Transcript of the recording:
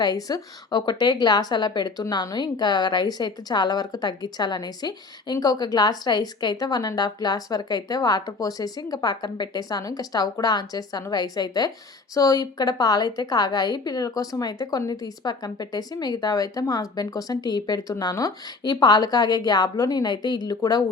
Rice ఒకటే glass అలా పెడుతున్నాను. ఇంకా రైస్ అయితే చాలా వరకు తగ్గించాలనేసి. ఇంకా ఒక గ్లాస్ రైస్కి అయితే 1 ½ గ్లాస్ వరకు అయితే వాటర్ పోసేసి ఇంకా పక్కన పెట్టేసాను. ఇంకా స్టవ్ కూడా ఆన్ చేస్తాను రైస్ అయితే. సో, ఇక్కడ పాలైతే కాగాయి. పిల్లల కోసం అయితే కొన్ని తీసి పక్కన పెట్టేసి మిగతావైతే మా హస్బెండ్ కోసం టీ పెడుతున్నాను. ఈ పాలు కాగే గ్యాప్లో నేనైతే ఇల్లు కూడా